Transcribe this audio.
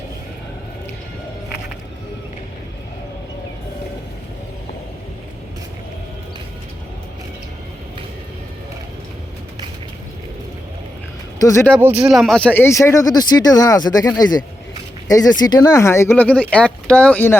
তো যেটা বলছিলাম, আচ্ছা এই সাইডেও কিন্তু সিটে ধান আছে, দেখেন এই যে সিটে না, হ্যাঁ এগুলো কিন্তু একটাও ই না।